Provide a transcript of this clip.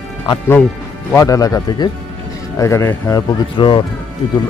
৮ নং ওয়ার্ড এলাকা থেকে এখানে পবিত্র ঈদুল।